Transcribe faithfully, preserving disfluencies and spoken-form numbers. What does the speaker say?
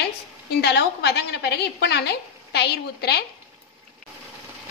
இந்த அளவுக்கு வதங்கின பிறகு இப்போ நான் தயிர் ஊற்றுறேன்.